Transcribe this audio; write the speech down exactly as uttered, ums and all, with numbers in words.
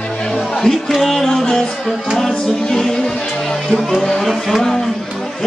Y quiero despertar, sentir tu corazón.